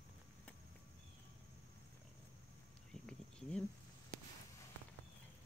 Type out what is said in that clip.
Are you gonna eat him?